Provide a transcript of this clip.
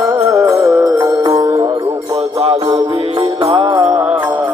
रूप जागविला.